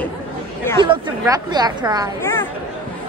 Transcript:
Yeah. He looked directly at her eyes. Yeah.